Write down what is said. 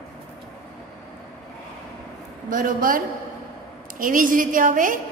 બરોબર? એવી જ રીતે હવે.